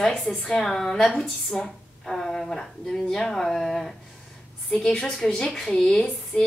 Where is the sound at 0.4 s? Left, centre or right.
Centre.